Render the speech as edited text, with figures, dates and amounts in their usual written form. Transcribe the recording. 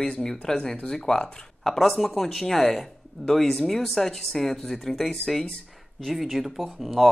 2.304. A próxima continha é 2.736 dividido por 9.